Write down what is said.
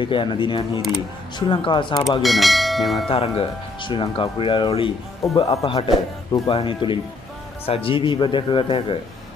2 යන දිනයන්හිදී ශ්‍රී ලංකාව සහභාගී වන මෙම තරඟ ශ්‍රී ලංකා ක්‍රීඩා ලෝලී ඔබ අපහට රූපවාහිනිය තුළින් සජීවීව දැකගත හැක.